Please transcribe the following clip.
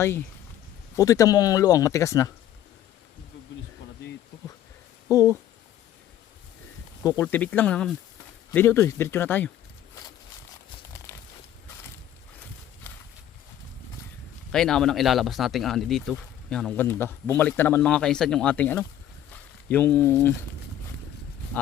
Ay. Utoy mo ang luang, matigas na. Bibilis pala dito. Oo. Kukultivate lang lang. Dini utoy, diretso na tayo. Kaya naman ang ilalabas nating ani dito. Yan, ang ganda. Bumalik na naman mga kainsan yung ating ano, yung